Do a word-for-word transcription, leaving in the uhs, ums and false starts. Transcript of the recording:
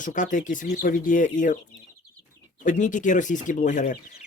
Шукати якісь відповіді, і одні тільки російські блогери.